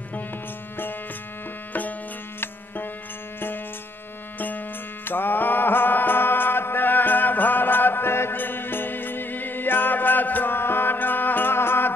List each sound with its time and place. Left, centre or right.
1.7 s music: left